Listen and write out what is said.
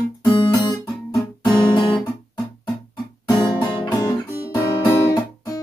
(no speech)